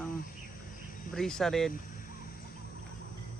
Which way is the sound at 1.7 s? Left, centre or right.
Left.